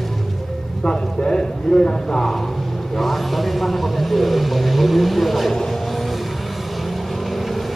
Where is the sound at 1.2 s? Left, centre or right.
Left.